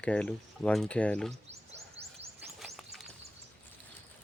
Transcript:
కాయలు, వంకాయలు.